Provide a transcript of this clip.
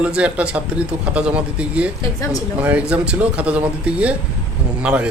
কলেজে একটা ছাত্রী তো খাতা জমা দিতে গিয়ে, এক্সাম ছিল। মানে এক্সাম ছিল, খাতা জমা দিতে গিয়ে মারা গেছে।